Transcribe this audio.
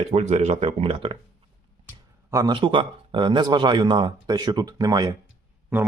вольт заряджати акумулятори. Гарна штука. Не зважаю на те, що тут немає.